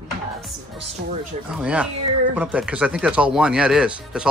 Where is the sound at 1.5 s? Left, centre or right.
Centre.